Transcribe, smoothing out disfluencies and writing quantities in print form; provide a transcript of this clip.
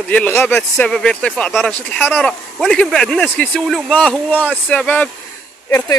ديال الغابات السبب ارتفاع درجة الحرارة، ولكن بعض الناس كيسولوا ما هو السبب.